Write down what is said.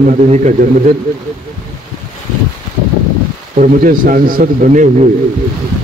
प्रधानमंत्री जी का जन्मदिन और मुझे सांसद बने हुए।